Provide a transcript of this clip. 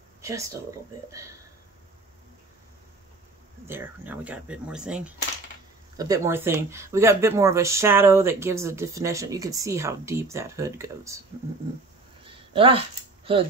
Just a little bit. There, now we got a bit more thing. A bit more thing. We got a bit more of a shadow that gives a definition. You can see how deep that hood goes. Ah, hood.